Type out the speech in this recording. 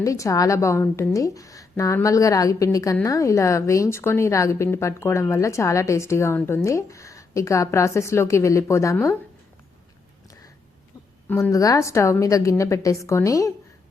చాలా బాగుంటుంది. నార్మల్గా రాగిపిండి కన్నా ఇలా వేయించుకొని రాగిపిండి పట్టుకోవడం వల్ల చాలా టేస్టీగా ఉంటుంది. ఇక ప్రాసెస్లోకి వెళ్ళిపోదాము. ముందుగా స్టవ్ మీద గిన్నె పెట్టేసుకొని